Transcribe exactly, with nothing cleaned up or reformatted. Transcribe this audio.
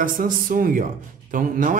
Da Samsung, ó. Então não